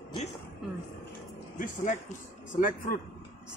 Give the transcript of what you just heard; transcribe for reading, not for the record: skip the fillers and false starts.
This? This snake fruit.